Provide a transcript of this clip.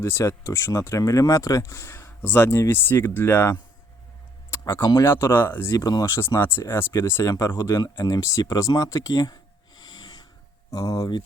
Товщина 3 мм. Задній відсік для акумулятора зібрано на 16S 50 Ах NMC призматики.